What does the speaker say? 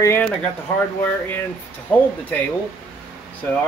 In, I got the hardware in to hold the table. So